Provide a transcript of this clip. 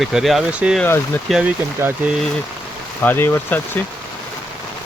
ઘરે આવે છે, આજ નથી આવી કેમ કે આજે ભારે વરસાદ છે.